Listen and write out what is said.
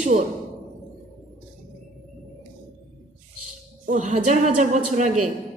ও হাজার হাজার বছর আগে।